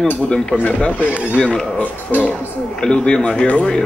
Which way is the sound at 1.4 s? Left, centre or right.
Centre.